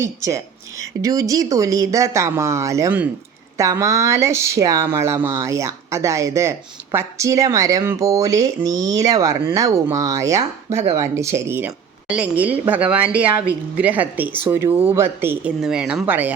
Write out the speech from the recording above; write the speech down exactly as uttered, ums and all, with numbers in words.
ധരിച്ച് രുചിതുലിത തമാലം, തമാലശ്യാമളമായ, അതായത് പച്ചില മരം പോലെ നീലവർണ്ണവുമായ ഭഗവാന്റെ ശരീരം, അല്ലെങ്കിൽ ഭഗവാന്റെ ആ വിഗ്രഹത്തെ, സ്വരൂപത്തെ എന്ന് വേണം പറയാൻ.